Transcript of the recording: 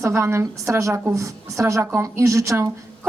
Strażakom i życzę.